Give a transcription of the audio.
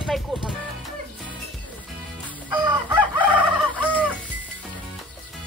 ใบกูดของ